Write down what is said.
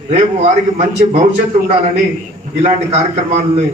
రేపు వారికి మంచి భవిష్యత్తు ఉండాలని ఇలాంటి కార్యక్రమాలను.